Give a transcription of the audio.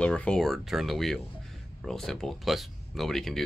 Lever forward, turn the wheel. Real simple. Plus, nobody can do